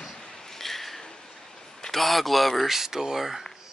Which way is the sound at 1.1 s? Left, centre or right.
Centre.